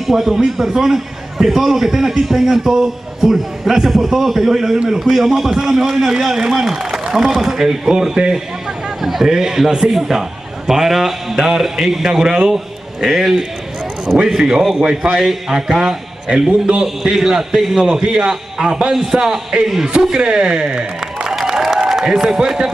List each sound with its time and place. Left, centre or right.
0.0 s a man's voice: centre
9.0 s a man's voice: centre
21.5 s applause: centre